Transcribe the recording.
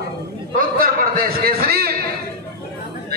Uttar Pradesh Kesari.